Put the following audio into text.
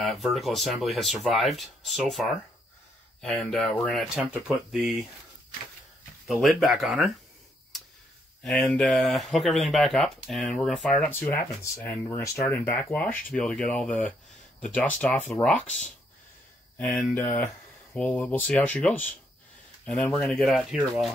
Vertical assembly has survived so far, and we're going to attempt to put the lid back on her and hook everything back up, and we're going to fire it up and see what happens. And we're going to start in backwash to be able to get all the dust off the rocks, and we'll see how she goes. And then we're going to get out here. Well,